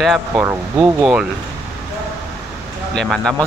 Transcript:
Sea por Google. Le mandamos.